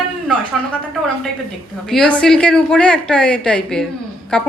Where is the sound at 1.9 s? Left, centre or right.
Centre.